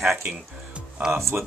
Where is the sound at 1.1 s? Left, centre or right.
Right.